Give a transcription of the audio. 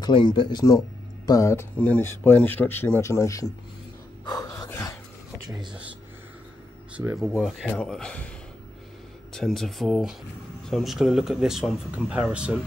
Clean, but it's not bad by any stretch of the imagination. Okay, Jesus. It's a bit of a workout at 10 to 4. So I'm just going to look at this one for comparison.